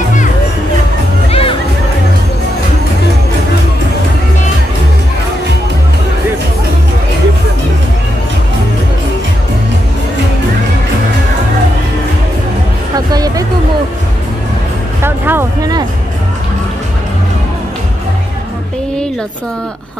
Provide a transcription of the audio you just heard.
Thật cơ bé cô mua tao thâu thế này. Bé là sao?